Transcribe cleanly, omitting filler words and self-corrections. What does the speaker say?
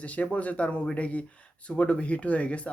সে বলছে তার মুভিটা কি super duper hit হয়ে গেছে।